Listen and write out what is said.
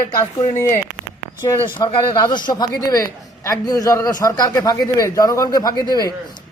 কাজ করে নিয়ে সে সরকারের রাজস্ব ফাঁকি দেবে, একদিন সরকারকে ফাঁকি দেবে, জনগণকে ফাঁকি দেবে।